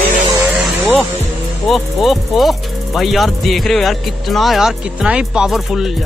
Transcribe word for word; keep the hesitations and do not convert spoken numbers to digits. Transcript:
ओ ओ ओ ओ भाई यार देख रहे हो यार कितना यार कितना ही पावरफुल।